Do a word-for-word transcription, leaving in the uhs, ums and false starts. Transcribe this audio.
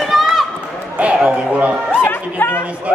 Här har vi våra sex stycken finalister.